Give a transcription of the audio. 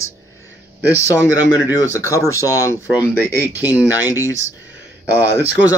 This song that I'm going to do is a cover song from the 1890s. This goes